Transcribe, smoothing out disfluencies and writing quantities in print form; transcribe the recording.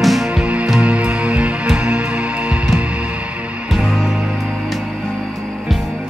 (no speech)